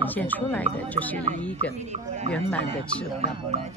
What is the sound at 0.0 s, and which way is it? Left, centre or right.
Speech, centre.